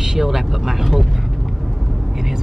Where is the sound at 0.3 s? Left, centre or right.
Centre.